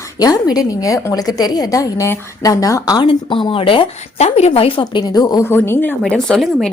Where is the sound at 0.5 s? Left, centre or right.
Left.